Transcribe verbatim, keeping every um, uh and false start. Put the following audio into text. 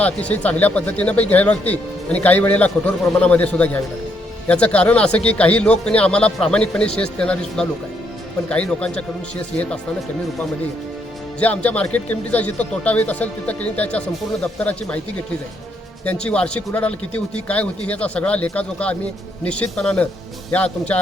अतिशय चांगल्या पद्धतीनं पण घ्यावी लागते आणि काही वेळेला कठोर प्रमाणामध्ये सुद्धा घ्यावी लागते. याचं कारण असं की काही लोक म्हणजे आम्हाला प्रामाणिकपणे शेस देणारी सुद्धा लोक आहेत, पण काही लोकांच्याकडून शेस येत असताना कमी रूपामध्ये येतो. जे आमच्या मार्केट कमिटीचा जिथं तोटा येत असेल तिथं की त्याच्या संपूर्ण दप्तराची माहिती घेतली जाईल. त्यांची वार्षिक उलाढाल किती होती, काय होती, याचा सगळा लेखाजोखा आम्ही निश्चितपणानं या तुमच्या.